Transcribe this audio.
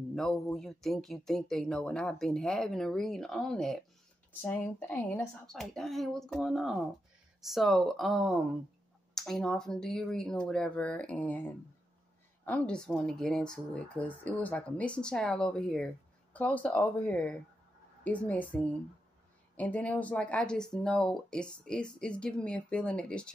Know who you think they know. And I've been having a reading on that same thing. And that's I was like, dang, what's going on? So, you know, I'm finna do your reading or whatever, and I'm just wanting to get into it because it was like a missing child over here. Closer over here is missing. And then it was like, I just know it's giving me a feeling that this